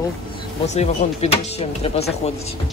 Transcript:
Бо цей вагон під дощем, треба заходити.